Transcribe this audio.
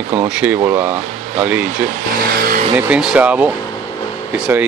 Conoscevo la legge, né pensavo che sarei